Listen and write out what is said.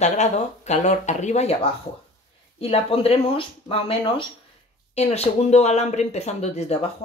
Grados, calor arriba y abajo. Y la pondremos más o menos en el segundo alambre, empezando desde abajo.